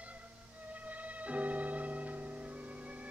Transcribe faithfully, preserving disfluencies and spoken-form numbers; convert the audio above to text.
(no speech)